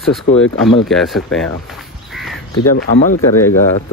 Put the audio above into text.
इसको एक अमल कह सकते हैं आप कि जब अमल करेगा।